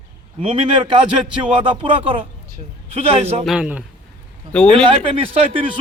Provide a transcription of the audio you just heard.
মুমিনের কাজ হচ্ছে ওয়াদা পুরা করা, সোজা হিসাব। না না, তো উনি লাইফে নিশ্চয় তিনি।